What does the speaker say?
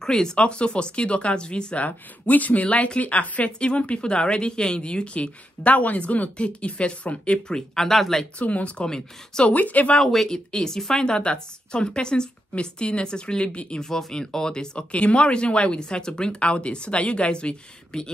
Increase also for skilled workers visa, which may likely affect even people that are already here in the UK. That one is going to take effect from April, and that's like 2 months coming. So whichever way it is, you find out that some persons may still necessarily be involved in all this, okay? The more reason why we decide to bring out this, so that you guys will be